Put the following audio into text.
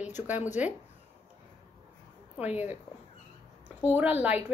मिल चुका है मुझे। और ये देखो पूरा लाइट।